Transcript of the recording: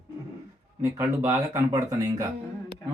నీ కళ్ళు బాగా కనపడుతున్నాయి ఇంకా.